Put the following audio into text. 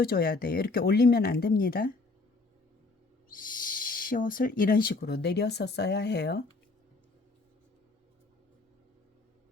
줘야 돼요. 이렇게 올리면 안 됩니다. 시옷을 이런 식으로 내려서 써야 해요.